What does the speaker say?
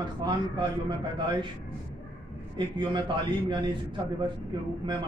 खान का योम पैदाइश एक योम तालीम यानी शिक्षा दिवस के रूप में।